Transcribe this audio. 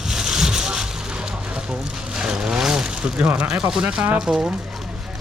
ครับผม โอ้สุดยอดนะไอ้ขอบคุณนะครับ ครับผม